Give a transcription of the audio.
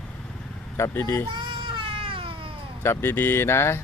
จับดีๆ จับดีๆนะ